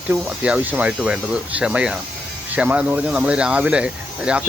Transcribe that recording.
ഏറ്റവും അത്യാവശ്യമായിട്ട് വേണ്ടത് ക്ഷമയാണ്. ക്ഷമ എന്ന് പറഞ്ഞാൽ നമ്മൾ രാവിലെ രാത്രി.